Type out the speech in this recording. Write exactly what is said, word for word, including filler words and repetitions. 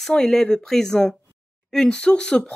Cents élèves présents. Une source.